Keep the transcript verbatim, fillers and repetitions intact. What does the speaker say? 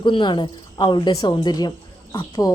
ക്കുന്നതാണ് അവളുടെ സൗന്ദര്യം. അപ്പോൾ.